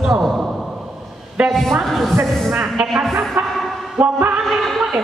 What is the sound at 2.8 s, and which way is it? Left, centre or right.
Speech, centre.